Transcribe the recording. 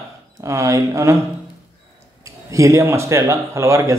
ಏನು ಹೀಲಿಯಂ ಅಷ್ಟೇ ಅಲ್ಲ, ಹಲವಾರು ಗ್ಯಾಸ್.